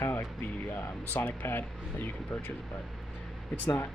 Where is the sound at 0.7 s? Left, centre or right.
Left.